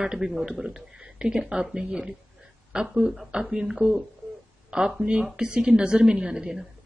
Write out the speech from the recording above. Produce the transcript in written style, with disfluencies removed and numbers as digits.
भी मोतबर होते, ठीक है। आपने ये ली, अब इनको आपने किसी की नज़र में नहीं आने देना।